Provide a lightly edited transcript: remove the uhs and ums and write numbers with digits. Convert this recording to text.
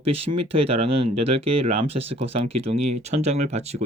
높이 10m에 달하는 8개의 람세스 거상 기둥이 천장을 받치고.